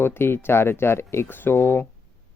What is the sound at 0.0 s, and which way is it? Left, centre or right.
Speech, left.